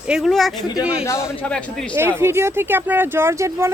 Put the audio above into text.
এগুলো 130। যা পাবেন সব 130 টাকা। এই ভিডিও থেকে আপনারা জর্জেট বলেন।